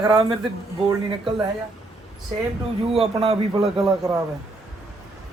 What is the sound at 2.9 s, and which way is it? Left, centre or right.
A man's voice, centre.